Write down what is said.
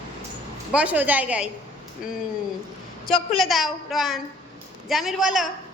বসো জায়গায়। চোখ খুলে দাও রোহান। জামির বলো।